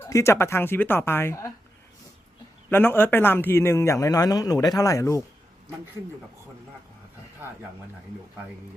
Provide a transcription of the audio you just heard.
ที่จะประทังชีวิตต่อไป แล้วน้องเอิร์ธไปรำทีนึงอย่างน้อยๆน้องหนูได้เท่าไหร่อะลูก มันขึ้นอยู่กับคนมากกว่าครับถ้าอย่างวันไหนหนูไป